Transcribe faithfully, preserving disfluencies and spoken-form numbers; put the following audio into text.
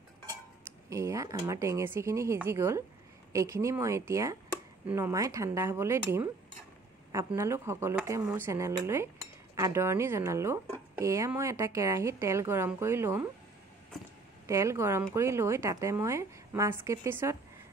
এয়া আমাৰ টেঙেচিখিনি সিজি গ'ল। এইখিনি মই এতিয়া নমাই ঠাণ্ডা হ'বলৈ দিম। আপোনালোক সকলোকে মোৰ চেনেললৈ আদৰণি জনালোঁ। এয়া মই এটা কেৰাহীত তেল গৰম কৰি ল'ম। তেল গৰম কৰি লৈ তাতে মই মাছ কেইপিচত।